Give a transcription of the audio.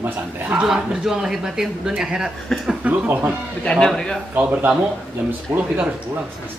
Mas santai. Berjuang, berjuang lahir batin, dunia akhirat. Dulu kalau Bercanda mereka. Kalau bertamu jam 10 kita harus pulang.